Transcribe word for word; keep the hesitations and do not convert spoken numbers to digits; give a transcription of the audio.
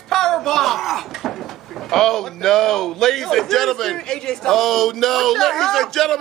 Powerbomb! Oh no, ladies and gentlemen. Oh no, ladies and gentlemen.